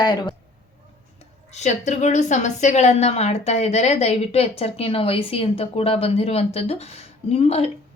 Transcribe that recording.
ಇರುವ ಶತ್ರುಗಳು ಸಮಸ್ಯೆಗಳನ್ನು ಮಾಡ್ತಾ ಇದ್ದಾರೆ, ದಯವಿಟ್ಟು ಎಚ್ಚರಿಕೆಯನ್ನು ವಹಿಸಿ ಅಂತ ಕೂಡ ಬಂದಿರುವಂಥದ್ದು. ನಿಮ್ಮ.